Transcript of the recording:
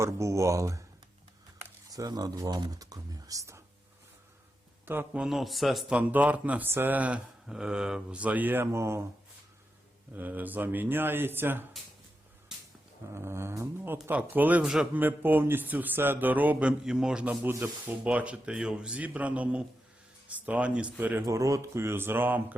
Фарбували. Це на два маткоміста. Так, воно все стандартне, все взаємозаміняється. Ну, так, коли вже ми повністю все доробимо і можна буде побачити його в зібраному стані з перегородкою, з рамками.